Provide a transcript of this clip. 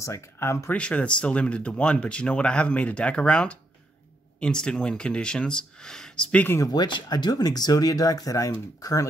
Like, I'm pretty sure that's still limited to one, but you know what? I haven't made a deck around. Instant win conditions. Speaking of which, I do have an Exodia deck that I'm currently